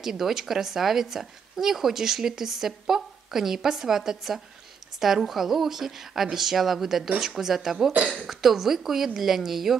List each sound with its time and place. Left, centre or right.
0.0 s speech: centre
7.9 s speech: right
8.3 s speech: centre